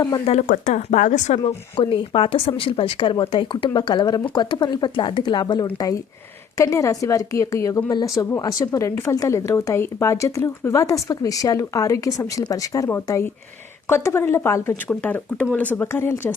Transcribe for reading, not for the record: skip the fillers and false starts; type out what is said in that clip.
సంబంధాలు, కొత్త భాగస్వామ్యం, కొన్ని పాత సమస్యలు పరిష్కారం అవుతాయి. కుటుంబ కలవరము, కొత్త పనుల పట్ల ఆర్థిక లాభాలు ఉంటాయి. కన్యా రాశి వారికి యొక్క యోగం వల్ల శుభం, అశుభం రెండు ఫలితాలు ఎదురవుతాయి. బాధ్యతలు, వివాదాస్పద విషయాలు, ఆరోగ్య సమస్యలు పరిష్కారం అవుతాయి. కొత్త పనుల్లో పాల్పంచుకుంటారు. కుటుంబంలో శుభకార్యాలు చేస్తారు.